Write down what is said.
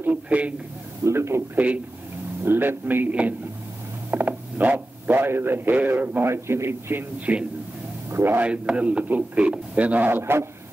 Little pig, little pig, let me in. Not by the hair of my chinny chin chin, cried the little pig. Then I'll huff.